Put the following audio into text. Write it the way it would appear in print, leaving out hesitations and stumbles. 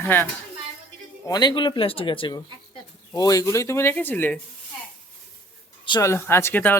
হ্যাঁ, অনেকগুলো প্লাস্টিক আছে গো। ও, এগুলোই তুমি রেখেছিলে? চলো আজকে তাহলে।